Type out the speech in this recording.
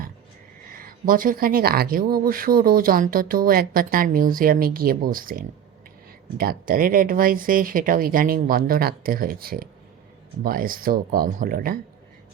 বছরখানেক আগেও অবশ্য রোজ অন্তত একবার তাঁর মিউজিয়ামে গিয়ে বসতেন। ডাক্তারের অ্যাডভাইসে সেটাও ইদানিং বন্ধ রাখতে হয়েছে। বয়স তো কম হলো না।